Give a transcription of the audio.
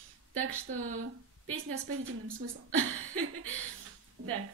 Так что песня с позитивным смыслом. Так.